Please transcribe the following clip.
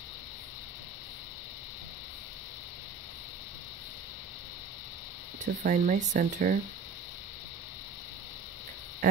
to find my center.